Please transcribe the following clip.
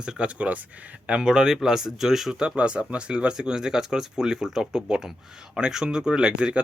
কাজ করা আছে, এমব্রয়ডারি প্লাস জরি সুতা প্লাস আপনার সিলভার সিকোয়েন্স দিয়ে কাজ করা আছে, fully full top to bottom অনেক সুন্দর করে লাক্সারি কাজ।